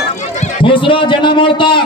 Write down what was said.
फुसरो जन्म तक।